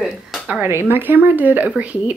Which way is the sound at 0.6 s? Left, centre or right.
Right.